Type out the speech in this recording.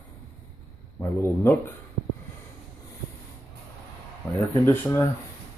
My little nook, my air conditioner.